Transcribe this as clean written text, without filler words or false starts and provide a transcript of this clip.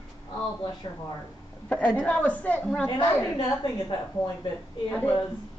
Oh, bless your heart. And I was sitting right And I knew there. nothing at that point, but it was.